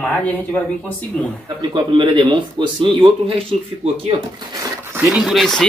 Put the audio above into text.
E a gente vai vir com a segunda. Aplicou a primeira demão, ficou assim. E outro restinho que ficou aqui, ó. Se ele endurecer,